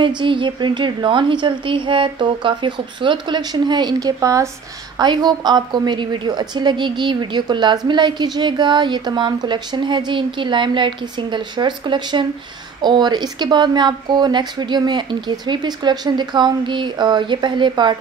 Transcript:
जी ये printed lawn ही चलती है, तो काफ़ी खूबसूरत कलेक्शन है इनके पास। I hope आपको मेरी वीडियो अच्छी लगेगी। वीडियो को लाजमी लाइक कीजिएगा। ये तमाम कलेक्शन है जी इनकी लाइमलाइट की single shirts collection. और इसके बाद मैं आपको नेक्स्ट वीडियो में इनकी 3 पीस कलेक्शन दिखाऊंगी। ये पहले पार्ट।